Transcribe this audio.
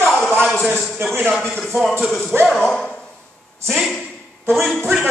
How the Bible says that we're not to be conformed to this world. See? But we pretty much